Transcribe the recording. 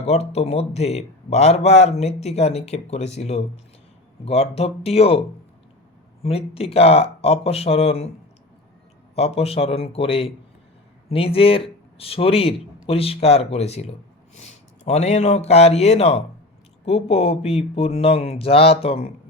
গর্ত মধ্যে বারবার মৃত্তিকা নিক্ষেপ করেছিল। গর্দভটিও মৃত্তিকা অপসারণ করে নিজের শরীর পরিষ্কার করেছিল। অনেন কার্যেণ কূপোপি পূর্ণং জাতম।